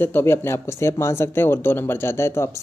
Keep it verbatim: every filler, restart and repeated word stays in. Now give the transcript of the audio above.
तो भी अपने आप को सेफ मान सकते हैं, और दो नंबर ज़्यादा है तो आप।